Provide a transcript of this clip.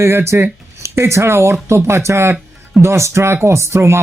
গেছে। এছাড়া অর্থ পাচার, 10 ট্রাক অস্ত্র।